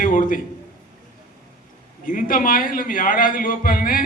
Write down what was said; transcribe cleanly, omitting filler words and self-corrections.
కొడతాయి. ఇంత మాయలు ఏడాది లోపలనే.